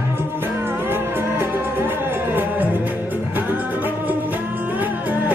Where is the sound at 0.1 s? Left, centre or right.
Right.